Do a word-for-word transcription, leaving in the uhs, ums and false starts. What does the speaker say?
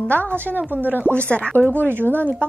하시는 분들은 울세라. 얼굴이 유난히 빵.